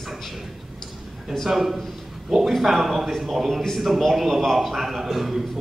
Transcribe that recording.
Section. And so what we found on this model, and this is the model of our plan that we're moving forward.